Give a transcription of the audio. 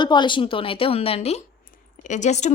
పాలిషింగ్తోనైతే ఉందండి. జస్ట్.